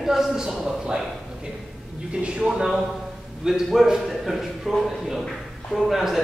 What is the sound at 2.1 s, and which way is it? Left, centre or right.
A man's voice, centre.